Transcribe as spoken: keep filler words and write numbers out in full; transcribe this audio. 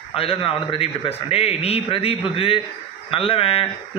அதுக்கடுத்து நான் வந்து பிரதீப்கிட்ட பேசுகிறேன். டேய், நீ பிரதீப்புக்கு நல்லவன்.